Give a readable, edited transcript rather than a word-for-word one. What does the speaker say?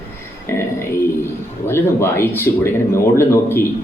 ഈ വലതും വായിച്ചുകൂടെ ഇങ്ങനെ മുകളിൽ നോക്കി.